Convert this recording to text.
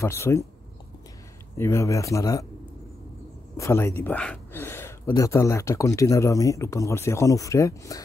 পারছইন, এইভাবে আপনারা ফালাই দিবা। ও দেখতা একটা কন্টেনারও আমি রোপণ করছি। এখন উপরে।